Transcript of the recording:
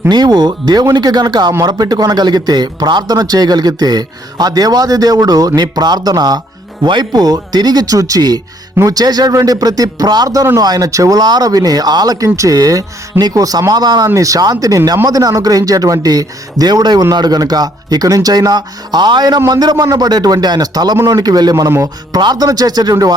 నీవు దేవునికి గనక మొరపెట్టుకొనగలిగితే, ప్రార్థన చేయగలిగితే, ఆ దేవాది దేవుడు నీ ప్రార్థన వైపు తిరిగి చూచి నువ్వు చేసేటువంటి ప్రతి ప్రార్థనను ఆయన చెవులార విని ఆలకించి నీకు సమాధానాన్ని, శాంతిని, నెమ్మదిని అనుగ్రహించేటువంటి దేవుడై ఉన్నాడు గనుక ఇక నుంచైనా ఆయన మందిరం అనబడేటువంటి ఆయన స్థలంలోనికి వెళ్ళి మనము ప్రార్థన చేసేటువంటి.